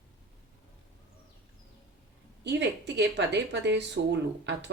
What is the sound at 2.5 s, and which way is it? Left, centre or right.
Speech, right.